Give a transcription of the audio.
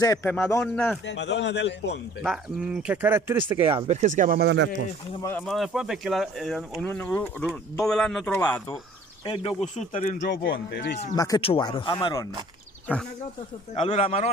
Giuseppe, Madonna? Madonna del Ponte. Ma che caratteristiche ha? Perché si chiama Madonna del Ponte? Madonna del Ponte perché dove l'hanno trovato è dopo sotto dentro ponte, dici? Ma che trovato? A Maronna. Allora Maronna.